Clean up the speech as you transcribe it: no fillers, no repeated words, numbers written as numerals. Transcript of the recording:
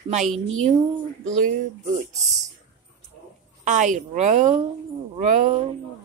My new blue boots. I row, row,